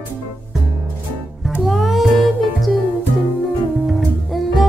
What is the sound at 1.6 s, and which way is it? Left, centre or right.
Music, centre.